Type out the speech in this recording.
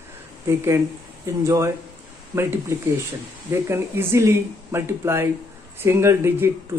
They can enjoy multiplication. They can easily multiply single digit to